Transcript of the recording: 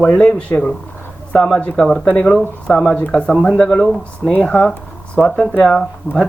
ಒಳ್ಳೆಯ ವಿಷಯಗಳು, ಸಾಮಾಜಿಕ ವರ್ತನೆಗಳು, ಸಾಮಾಜಿಕ ಸಂಬಂಧಗಳು, ಸ್ನೇಹ, ಸ್ವಾತಂತ್ರ್ಯ.